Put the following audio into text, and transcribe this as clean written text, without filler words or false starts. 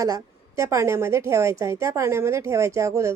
त्या पाण्यामध्ये ठेवायचं आहे. त्या पाण्यामध्ये ठेवायच्या अगोदर.